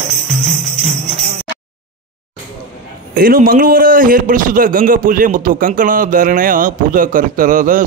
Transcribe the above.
ಇನ್ನು ಮಂಗಳವಾರ ಏರ್ಪಡಿಸಿದ ಗಂಗಾ ಪೂಜೆ ಮತ್ತು ಕಂಕಣ ಧಾರಣೆಯ ಪೂಜಾ ಕಾರ್ಯಕರ್ತರಾದ.